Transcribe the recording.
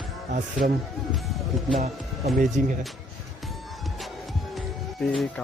आश्रम कितना अमेजिंग है।